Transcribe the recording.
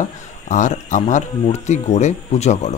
আর আমার মূর্তি গড়ে পূজা করো।